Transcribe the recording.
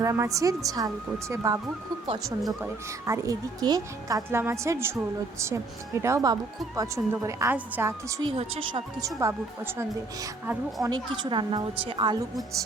মাছের ঝাল করছে, বাবু খুব পছন্দ করে। আর এদিকে কাতলা মাছের ঝোল হচ্ছে, এটাও বাবু খুব পছন্দ করে। আজ যা কিছুই হচ্ছে সব কিছু বাবুর পছন্দের। আরও অনেক কিছু রান্না হচ্ছে, আলু উচ্ছে।